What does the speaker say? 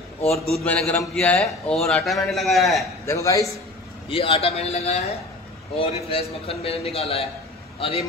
और दूध मैंने गर्म किया है और आटा मैंने लगाया है। देखो गाइस, ये आटा मैंने लगाया है और ये फ्रेश मक्खन मैंने निकाला है और ये।